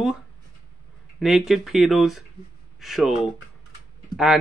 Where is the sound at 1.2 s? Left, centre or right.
Centre.